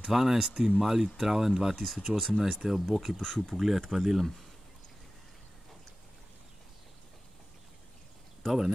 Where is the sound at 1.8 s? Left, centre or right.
Centre.